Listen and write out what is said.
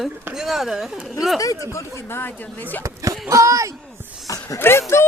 Не надо. Дайте Геннадьевна. Ай!